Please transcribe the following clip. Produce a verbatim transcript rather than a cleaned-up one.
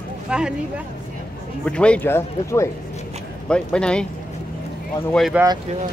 Which way, Jeff? This way. ไปไปไหน On the way back, yeah.